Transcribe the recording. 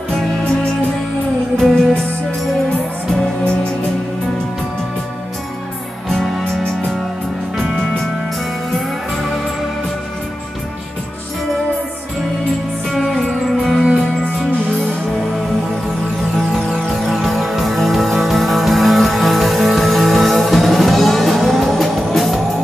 Breathing the same space. Just need someone to blame.